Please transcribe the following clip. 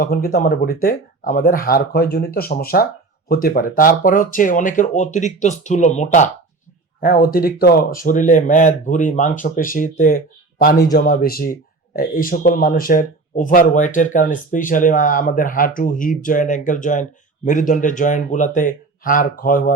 তখন কিন্তু আমার বডিতে আমাদের হাড় ক্ষয়জনিত সমস্যা হতে পারে। তারপরে হচ্ছে অনেকের অতিরিক্ত স্থূল মোটা, হ্যাঁ, অতিরিক্ত শরীরে মেদ ভুঁড়ি মাংসপেশিতে পানি জমা বেশি, এই সকল মানুষের ওভার ওয়েটের কারণে স্পেশালি আমাদের হাঁটু, hip joint, ankle joint, মেরুদণ্ডের জয়েন্টগুলোতে হাড় ক্ষয় হওয়ার।